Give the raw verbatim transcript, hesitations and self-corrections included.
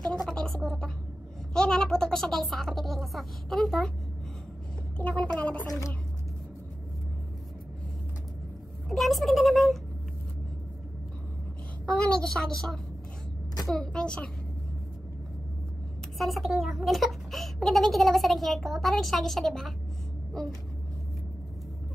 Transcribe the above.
Feeling ko pantay na siguro to. Ayan na, naputol ko siya guys ha. Kung titignan niyo. So, ganun to. Tingnan ko na kalalabasan ng hair. To be honest, maganda naman. Oo nga, medyo shaggy siya. Mm, ayun siya. So, ano sa tingin niyo? Maganda, maganda ba yung kinalabasan ng hair ko? Parang nag-shaggy siya, di ba? Mm.